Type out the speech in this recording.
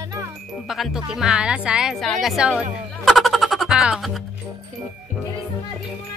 Bakan to kimala sa gasot. Aw.